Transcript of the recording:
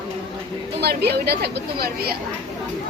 তোমার বিয়ে ওইটা থাকবো, তোমার বিয়া।